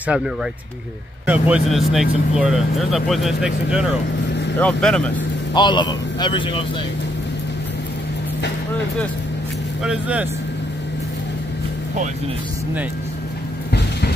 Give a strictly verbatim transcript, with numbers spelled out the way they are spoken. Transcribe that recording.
Have no right to be here. No poisonous snakes in Florida. There's no poisonous snakes in general. They're all venomous. All of them. Every single snake. What is this? What is this? Poisonous snakes.